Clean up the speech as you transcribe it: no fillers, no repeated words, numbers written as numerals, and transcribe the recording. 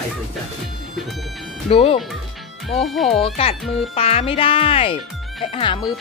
ดู โมโหกัดมือป้าไม่ได้ หามือ